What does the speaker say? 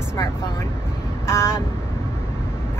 Smartphone.